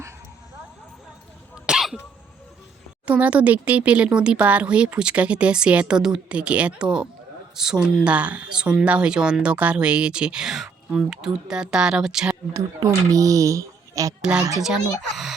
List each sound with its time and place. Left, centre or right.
1.6 s cough: centre
3.1 s speech: centre
13.1 s a sound: right
14.2 s speech: centre